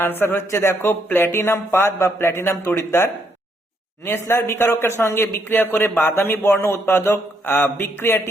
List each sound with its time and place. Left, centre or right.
0.0 s a man's voice: left